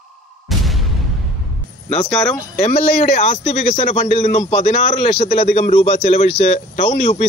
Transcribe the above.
നമസ്കാരം. MLAയുടെ ആസ്തി വികസന ഫണ്ടിൽ നിന്നും 16 ലക്ഷത്തിലധികം രൂപ ചെലവഴിച്ച് ടൗൺ UP.